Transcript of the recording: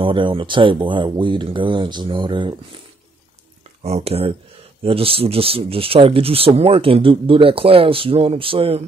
All that on the table, have weed and guns and all that. Okay. Yeah, just try to get you some work and do that class, you know what I'm saying?